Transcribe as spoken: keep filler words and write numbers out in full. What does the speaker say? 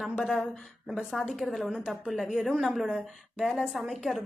நம்ம தான் நம்ம சாதிக்கிறதுல ஒன்றும் தப்பு இல்லை. வெறும் நம்மளோட வேலை சமைக்கிறது.